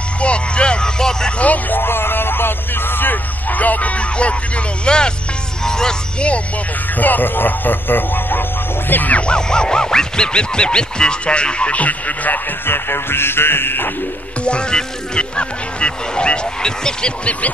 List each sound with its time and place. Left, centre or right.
0.2 s vehicle: left
1.4 s speech: left
1.8 s speech: left
4.8 s a sound: left
5.6 s speech: centre
7.0 s speech: left
9.1 s a sound: left
12.6 s music: left
14.4 s a sound: left
17.2 s speech: left